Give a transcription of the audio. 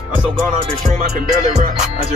I'm so gone on this room, I can barely rap. I just